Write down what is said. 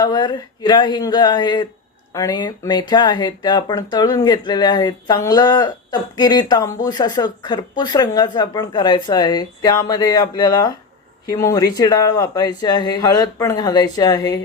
त्यावर हिरा हिंग आहेत आणि मेथ्या आहेत, त्या आपण तळून घेतलेल्या आहेत. चांगलं तपकिरी तांबूस असं खरपूस रंगाचं आपण करायचं आहे. त्यामध्ये आपल्याला ही मोहरीची डाळ वापरायची आहे, हळद पण घालायची आहे.